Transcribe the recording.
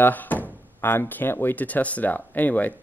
I can't wait to test it out. Anyway,